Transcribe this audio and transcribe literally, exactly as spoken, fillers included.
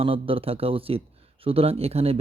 আমানতদার থাকা উচিত। সুতরাং এখানে।